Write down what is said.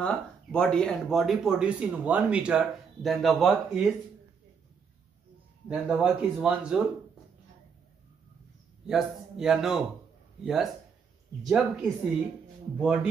Body and body produce in 1 meter, then the work is 1 joule. Yes या no? Yes. जब किसी body